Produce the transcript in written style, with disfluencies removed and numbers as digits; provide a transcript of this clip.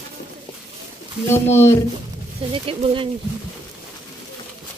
Nomor Sedikit bunganya.